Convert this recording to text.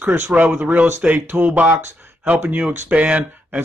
Chris Rowe with the Real Estate Toolbox, helping you expand and